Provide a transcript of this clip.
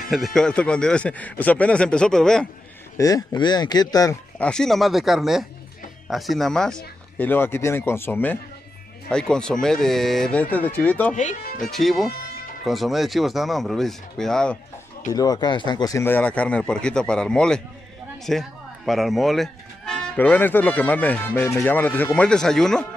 Digo, esto continúa. Pues apenas empezó, pero vean. Vean qué tal. Así nada más de carne, ¿eh? Así nada más. Y luego aquí tienen consomé. Hay consomé de este de chivito. Sí. De chivo. Consomé de chivo está, no, hombre, Luis, cuidado. Y luego acá están cociendo ya la carne del puerquito para el mole. Sí, para el mole. Pero vean, esto es lo que más me llama la atención. Como es desayuno.